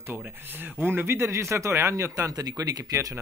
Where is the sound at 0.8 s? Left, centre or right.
Right.